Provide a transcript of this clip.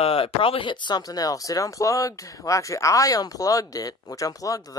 It probably hit something else. It unplugged. Well, actually, I unplugged it, which unplugged